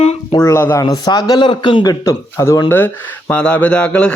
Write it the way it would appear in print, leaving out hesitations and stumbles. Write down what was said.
ഉള്ളതാണ്, സകലർക്കും കിട്ടും. അതുകൊണ്ട് മാതാപിതാക്കൾ